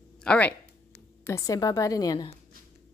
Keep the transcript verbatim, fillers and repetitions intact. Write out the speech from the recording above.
All right, let's say bye-bye to Nana.